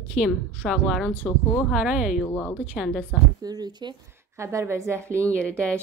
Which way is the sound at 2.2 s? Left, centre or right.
Left.